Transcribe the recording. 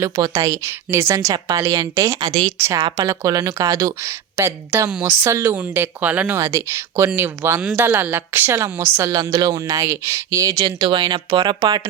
పోతాయి. నిజం చెప్పాలి అంటే అది చేపల కొలను కాదు, పెద్ద మొసళ్ళు ఉండే కొలను అది. కొన్ని వందల లక్షల మొసళ్ళు అందులో ఉన్నాయి. ఏ జంతువైనా పొరపాటున.